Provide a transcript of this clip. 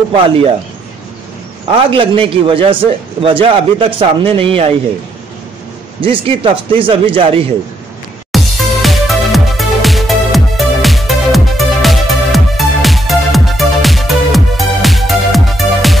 पा लिया। आग लगने की वजह अभी तक सामने नहीं आई है, जिसकी तफ्तीश अभी जारी है।